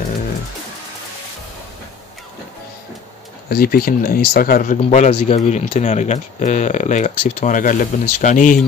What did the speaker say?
እዚህ APK ን install ካደረግን በኋላ እዚህ ጋር እንትን ያደርጋል ላይ accept ማድረግ አለብን። እዚህ ጋር እኔ።